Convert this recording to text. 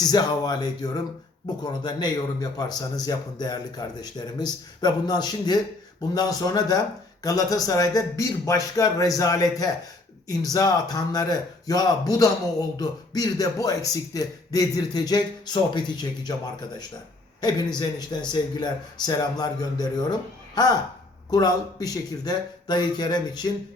Size havale ediyorum. Bu konuda ne yorum yaparsanız yapın değerli kardeşlerimiz. Ve bundan sonra da Galatasaray'da bir başka rezalete imza atanları ya bu da mı oldu, bir de bu eksikti dedirtecek sohbeti çekeceğim arkadaşlar. Hepinize enişten sevgiler, selamlar gönderiyorum. Ha, kural bir şekilde Dayı Kerem için.